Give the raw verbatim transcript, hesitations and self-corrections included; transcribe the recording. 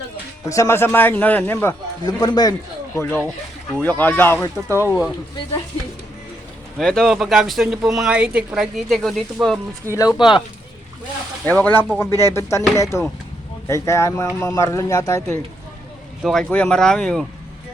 Pagsama-samahin nyo na yan, yan ba? Itlog pa rin ba yan? Kulo, kuya, kala ko ito totoo ah. Ito, pagka gusto nyo po mga itik, fried itik, o dito po, mas kilaw pa. Ewan ko lang po kung binebenta nila ito. Kaya, kaya mga, mga marlon yata ito eh. Ito kay kuya marami oh.